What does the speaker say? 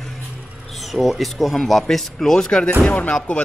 सो इसको हम वापस क्लोज़ कर देते हैं और मैं आपको